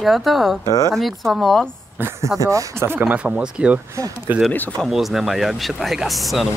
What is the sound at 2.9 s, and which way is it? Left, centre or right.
Speech, right.